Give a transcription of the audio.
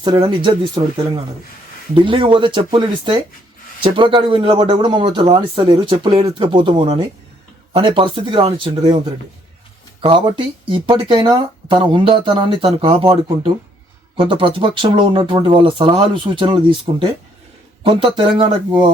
ఇస్తలేడని ఇజ్జత్ తీస్తున్నాడు తెలంగాణది. ఢిల్లీకి పోతే చెప్పులు ఇడిస్తే చెప్పుల కాడికి పోయి నిలబడ్డా కూడా మమ్మల్ని రాణిస్తలేరు, చెప్పులు ఏడెత్తుకపోతామోనని అనే పరిస్థితికి రానిచ్చిండు రేవంత్ రెడ్డి. కాబట్టి ఇప్పటికైనా తన హుందాతనాన్ని తను కాపాడుకుంటూ కొంత ప్రతిపక్షంలో ఉన్నటువంటి వాళ్ళ సలహాలు సూచనలు తీసుకుంటే కొంత తెలంగాణ.